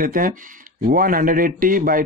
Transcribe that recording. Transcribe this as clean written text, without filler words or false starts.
लेते हैं 180 बाई।